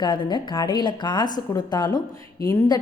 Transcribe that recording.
இருக்காதுங்க. கடையில் காசு கொடுத்தாலும் இந்த